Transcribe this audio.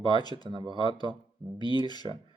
Бачити набагато більше.